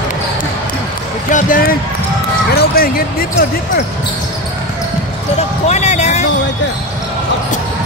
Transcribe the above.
Good job, Darren. Get open, get deeper, deeper. To the corner, Darren. Go right there.